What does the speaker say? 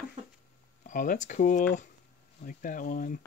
Oh, that's cool. I like that one.